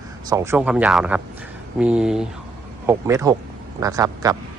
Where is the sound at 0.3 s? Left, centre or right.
Centre.